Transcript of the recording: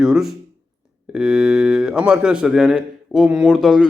Diyoruz. Ama arkadaşlar yani o mor dalga.